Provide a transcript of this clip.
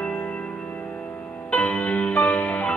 (no speech)